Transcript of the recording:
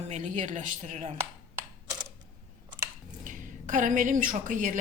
Karameli yerləşdirirəm. Karameli mişoka yerləşdirirəm.